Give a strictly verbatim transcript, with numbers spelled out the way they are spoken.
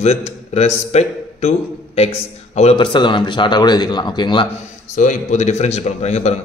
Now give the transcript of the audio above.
With respect to X. அவ்வளோ பெருசாக அதை நம்ம ஷார்ட்டாக கூட எழுதிக்கலாம், ஓகேங்களா? ஸோ இப்போது டிஃப்ரென்ஷியேட் பண்ண போகிறீங்க பாருங்கள்.